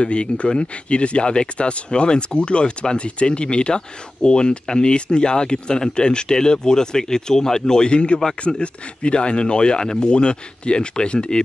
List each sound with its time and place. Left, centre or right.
0.0 s speech: left